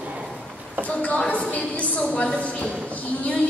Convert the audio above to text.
For God has made you so wonderfully. He knew